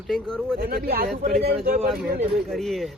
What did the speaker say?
Shooting કરવું હોય તો કેટલી મહેનત કરવી પડે. જો આ મહેનત અમે કરીએ.